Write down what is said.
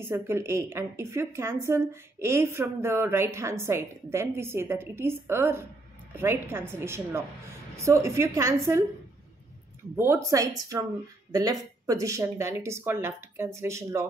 Circle A, and if you cancel A from the right hand side, then we say that it is a right cancellation law. So if you cancel both sides from the left position, then it is called left cancellation law.